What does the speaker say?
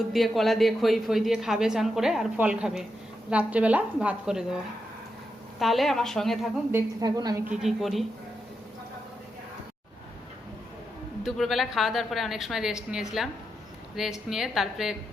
দিয়ে কলা দিয়ে খই ফই দিয়ে খাবে চান করে, আর ফল খাবে। রাত্রেবেলা ভাত করে দেবো। তাহলে আমার সঙ্গে থাকুন, দেখতে থাকুন আমি কি কি করি। দুপুরবেলা খাওয়া দাওয়ার পরে অনেক সময় রেস্ট নিয়েছিলাম। রেস্ট নিয়ে তারপরে